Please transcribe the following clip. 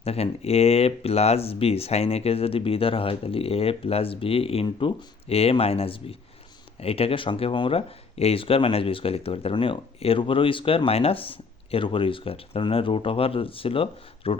দেখেন, এ plus B, sign একে যদি বি ধরা হয়, তাহলে a plus b into a minus b। এইটাকে সংক্ষেপ আমরা a square minus b square লিখতে পারি। তার মানে এর উপরেও স্কোয়ার মাইনাস এর উপরেও স্কোয়ার। তার মানে রুট ওভার ছিল রুট।